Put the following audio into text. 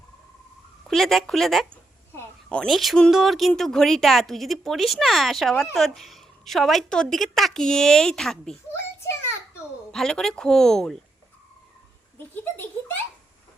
খুলে দেখ, খুলে দেখ। হ্যাঁ। অনেক সুন্দর কিন্তু ঘড়িটা, তুই যদি পরিস না সবাই তোর দিকে তাকিয়েই থাকবে। খুলছে না তো। ভালো করে খোল। দেখি তো, দেখি তো।